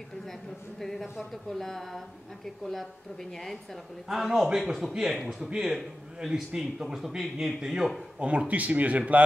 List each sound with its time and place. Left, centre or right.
0.3 s a man's voice: centre
4.1 s a man's voice: centre
5.5 s speech: centre
8.2 s speech: right